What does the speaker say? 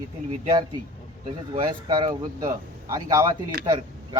येथील विद्यार्थी तसेच वयस्कर, वृद्ध आणि गावातील इतर.